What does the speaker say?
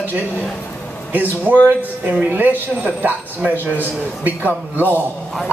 Budget, his words in relation to tax measures become law.